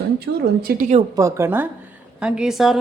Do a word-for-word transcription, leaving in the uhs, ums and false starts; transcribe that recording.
ಒಂಚೂರು ಒಂದು ಚಿಟಿಕೆ ಉಪ್ಪು ಹಾಕೋಣ. ಹಾಗೆ ಈ ಸಾರು.